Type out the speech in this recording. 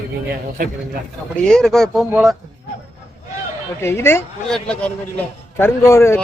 அப்படியே இருக்கும் எப்பவும் போல. ஓகே, இது கருங்கோடு.